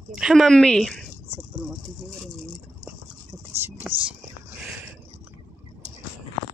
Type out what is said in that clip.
हाँ मम्मी।